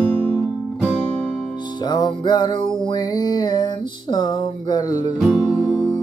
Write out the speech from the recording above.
Some gotta win, some gotta lose.